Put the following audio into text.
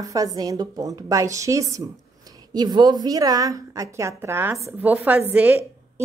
Fazendo ponto baixíssimo e vou virar aqui atrás, vou fazer.